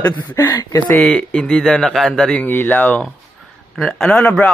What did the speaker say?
Kasi hindi daw nakaandar yung ilaw. Ano na bro?